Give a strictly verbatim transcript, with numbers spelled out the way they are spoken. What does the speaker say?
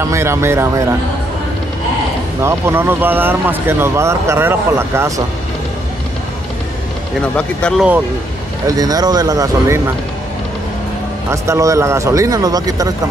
Mira, mira, mira. No, pues no nos va a dar más que nos va a dar carrera para la casa. Y nos va a quitar lo, el dinero de la gasolina. Hasta lo de la gasolina nos va a quitar esta.